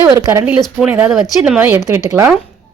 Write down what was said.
ஒரு கரண்டியில் ஸ்பூன் ஏதாவது வச்சு இந்த மாதிரி எடுத்து விட்டுக்கலாம்.